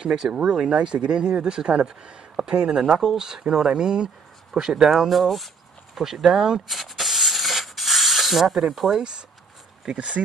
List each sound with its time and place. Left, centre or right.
0.0 s speech: centre
0.7 s speech: right
2.7 s speech: centre
5.9 s a sound: centre
8.8 s speech: centre